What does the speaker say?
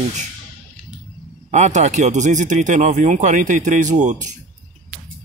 Ah, tá aqui, ó, 239 um, 43 o outro.